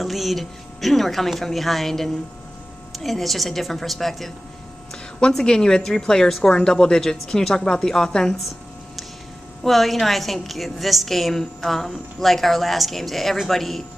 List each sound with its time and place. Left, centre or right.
0.0 s a woman's voice: centre
5.4 s a woman's voice: centre
9.6 s a woman's voice: centre